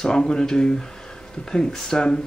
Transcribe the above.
So I'm going to do the pink stem.